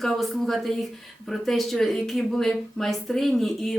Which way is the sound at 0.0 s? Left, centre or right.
Centre.